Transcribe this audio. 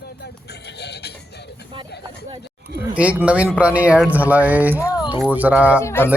एक नवीन प्राणी ॲड झाला आहे, तो जरा अलग.